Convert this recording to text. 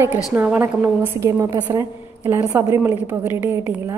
கிருஷ்ணா வணக்கம். நான் உங்கள் சுகியம்மா பேசுகிறேன். எல்லோரும் சபரிமலைக்கு போக ரெடி ஆகிட்டீங்களா?